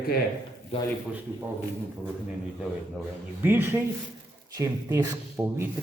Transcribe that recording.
Яке далі поступав в грудну порожнину і давить на легені, більший, чим тиск повітря.